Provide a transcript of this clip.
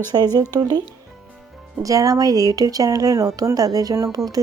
সাইজের তুলি। যারা আমার ইউটিউব চ্যানেলে নতুন তাদের জন্য বলতে।